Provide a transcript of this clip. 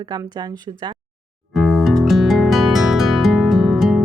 आमच्या अंशूचा.